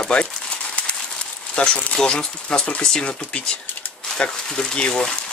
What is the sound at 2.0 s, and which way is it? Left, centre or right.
Speech, centre.